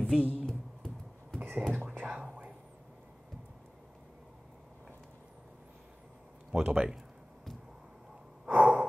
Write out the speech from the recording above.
Vi. Que se ha escuchado, güey. Muito bem.